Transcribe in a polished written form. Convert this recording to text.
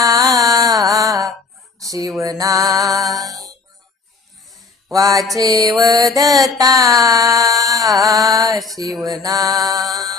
शिवनाम वाचे वदता शिवनाम.